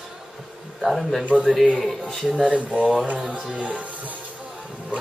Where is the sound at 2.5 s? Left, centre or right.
Right.